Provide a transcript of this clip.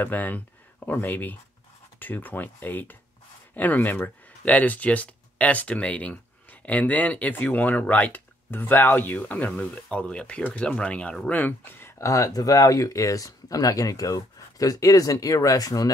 Or maybe 2.8. And remember, that is just estimating. And then if you want to write the value, I'm going to move it all the way up here because I'm running out of room. The value is, I'm not going to go, because it is an irrational number.